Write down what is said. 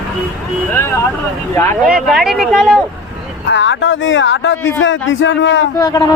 गाड़ी निकालो. ఆటో తీసేయండి. అక్కడ.